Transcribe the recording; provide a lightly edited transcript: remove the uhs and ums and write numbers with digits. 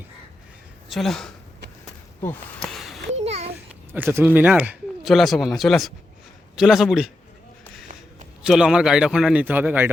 চলো। ও আচ্ছা, তুমি মিনার, চলে আসো না, চলে আসো, চলে আসো বুড়ি। চলো, আমার গাড়িটা ওখানে নিতে হবে, গাড়িটা।